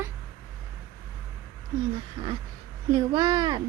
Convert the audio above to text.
นี่นะคะ หรือว่า